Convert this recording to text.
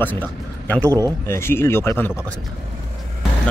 바꿨습니다. 양쪽으로 C125 발판으로 바꿨습니다.